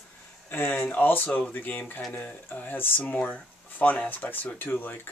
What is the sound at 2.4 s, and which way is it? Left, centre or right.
Speech, left.